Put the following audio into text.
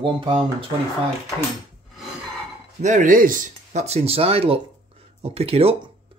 £1.25. And there it is. That's inside, look. I'll pick it up.